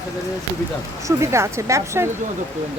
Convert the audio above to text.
সুবিধা আছে। সুবিধা আছে। ব্যবসায় যোগাযোগ করবেন।